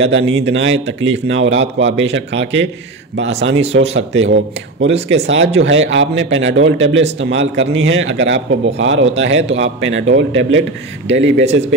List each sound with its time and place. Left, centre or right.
0.0 s a man's voice: right